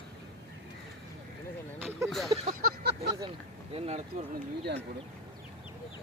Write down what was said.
ಏನು ನಡತಿ ಬರ್ಕೊಂಡು ವೀಡಿಯೋ ಅನ್ಕೊಡು.